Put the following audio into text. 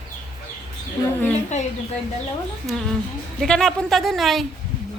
Ilan kayo doon kayong dalawa lang? Di ka napunta dun ay.